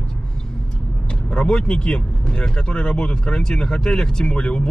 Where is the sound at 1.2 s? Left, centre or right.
Left.